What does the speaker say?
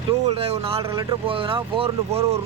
Two wheel drive 4.5 litre போகுதுன்னா 4x4 ஒரு.